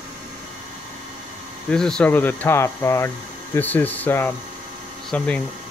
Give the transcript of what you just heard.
This is over the top. This is something.